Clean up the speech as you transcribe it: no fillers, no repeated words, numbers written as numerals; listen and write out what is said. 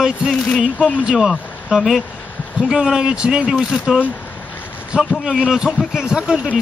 학생들의 인권 문제와 그다음에 공공연하게 진행되고 있었던 성폭력이나 성폭행 사건들이.